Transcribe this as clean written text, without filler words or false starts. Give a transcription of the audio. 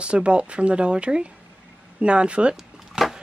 Also bought from the Dollar Tree. 9 foot.